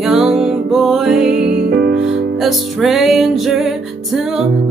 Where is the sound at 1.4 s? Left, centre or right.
Right.